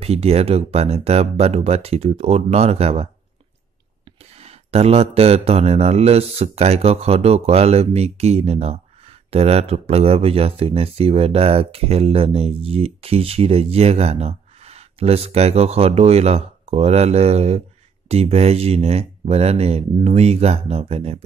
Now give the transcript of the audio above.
PDF တကပၤန့ၣ် တၢ်ဘၣ်ဒိဘၣ်ထံးဒုးတအိၣ်နီတဂၤဘၣ်. တၢ်လီၢ်တၢတီၤန့ၣ်နီၤ လၢစကဲကီၢ်ခီဒိၣ်ကိးလၢမံကံၣ်န့ၣ်နီၤ တဲဒၣ်တပျုာ်ဝဲပယီၤသုးန့ၣ် သံဝဲဒၣ်ခဲလၢာ်န့ၣ် 25 ဂၤနီၤ. လၢစကဲကီၢ်ခီဒိၣ်အံၤလီၤ ကိးဝဲဒၣ်လၢ ဒံဘဲယံၤန့ၣ် ဝဲဒၣ်န့ၣ် နွံဂၤနီၤ ဖဲန့ၣ် ပ